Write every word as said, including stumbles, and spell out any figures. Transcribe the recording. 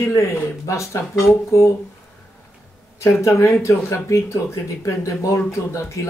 Basta poco. Certamente ho capito che dipende molto da chi.